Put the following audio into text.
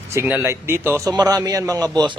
Signal light dito. So marami yan mga boss.